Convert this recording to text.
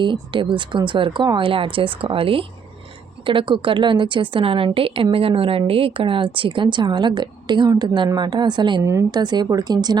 Table spoons వరకు oil add చేసుకోవాలి. ఇక్కడ కుక్కర్లో ఎందుకు చేస్తున్నానంటే ఎమ్మిగనూరండి, ఇక్కడ చికెన్ చాలా గట్టిగా ఉంటుందన్నమాట. అసలు ఎంతసేపు ఉడికించినా.